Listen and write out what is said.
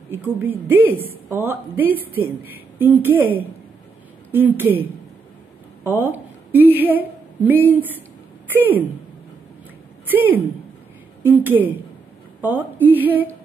It could be this or this thing. Nke, nke, or ihe means thing. Thing. Nke or ihe.